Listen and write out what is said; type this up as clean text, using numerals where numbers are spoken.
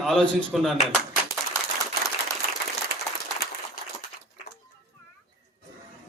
ఆలోచించుకున్నాను నేను.